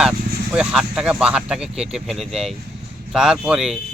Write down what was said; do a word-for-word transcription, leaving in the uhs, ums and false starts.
ওই হাতটাকে বাঁ হাতটাকে কেটে ফেলে দেয়। তারপরে।